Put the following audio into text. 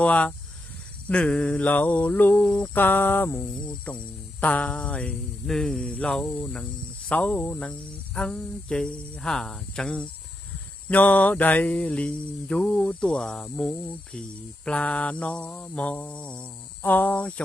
Nws laus lub qab mus rooj tag, nws laus nees xauv nees eeb ces haj tseem nyob dai li ncuv tuaj mus phim plag no mog. Ob xyoo.